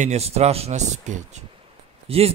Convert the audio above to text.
Не страшно спеть. Есть.